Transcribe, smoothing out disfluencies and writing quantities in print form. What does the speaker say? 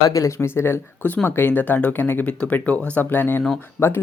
Bhagyalakshmi serial ಕುಸುಮ ಕೈಯಿಂದ ತಾಂಡವ್ ಕೆನ್ನೆಗೆ ಬಿತ್ತು ಪೆಟ್ಟು, ಹೊಸ ಪ್ಲಾನ್ ಏನು? ಭಾಗ್ಯ.